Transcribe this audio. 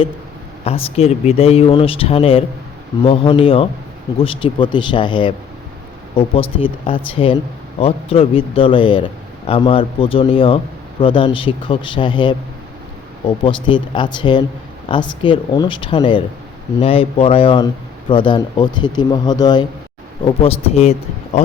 আজকের বিদায়ী অনুষ্ঠানের মোহনীয় গোষ্ঠীপতি সাহেব উপস্থিত আছেন, অত্র বিদ্যালয়ের আমার পূজনীয় প্রধান শিক্ষক সাহেব উপস্থিত আছেন, আজকের অনুষ্ঠানের ন্যায়পরায়ণ প্রধান অতিথি মহোদয় উপস্থিত।